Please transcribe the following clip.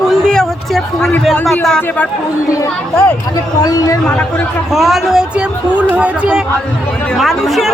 ফুল দিয়ে হচ্ছে, ফুল বেলপাতা, এবার ফুল দিয়ে আগে ফলের মালা করে ফল হয়েছে, ফুল হয়েছে, মানুষের।